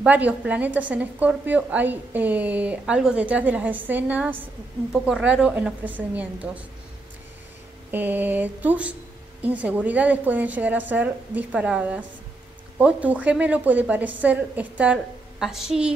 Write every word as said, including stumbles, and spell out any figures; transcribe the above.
Varios planetas en Escorpio, hay eh, algo detrás de las escenas un poco raro en los procedimientos. Eh, tus inseguridades pueden llegar a ser disparadas o tu gemelo puede parecer estar allí.